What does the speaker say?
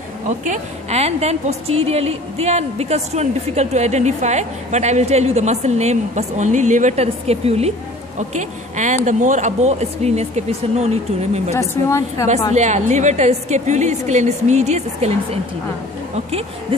Okay, and then posteriorly, they are because student difficult to identify, but I will tell you the muscle name was only levator scapulae. Okay, and the more above splenius capitis, so no need to remember this one. We Want the But yeah, levator scapulae, scalenus medius, scalenus anterior. Okay, this.